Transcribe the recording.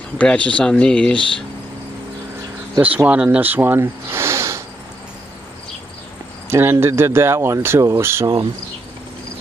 Branches on these. This one and this one. And I did that one too, so.